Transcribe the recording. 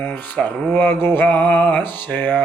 സർവഗുഹാശയ.